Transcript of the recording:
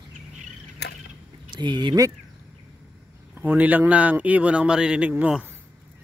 Himik. Huni lang ng ibon ang maririnig mo.